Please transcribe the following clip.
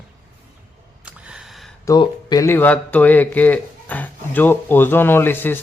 તો પહેલી વાત તો એ કે જો ઓઝોનોલિસિસ.